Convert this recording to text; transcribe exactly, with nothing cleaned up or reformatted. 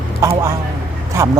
เอาเอาถาม